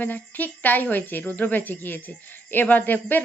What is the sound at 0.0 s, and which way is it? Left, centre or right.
Speech, left.